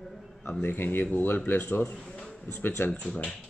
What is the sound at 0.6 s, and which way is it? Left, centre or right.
Speech, left.